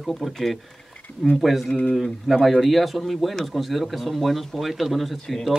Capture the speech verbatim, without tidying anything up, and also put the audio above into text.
Porque pues la mayoría son muy buenos, considero que son buenos poetas, buenos escritores.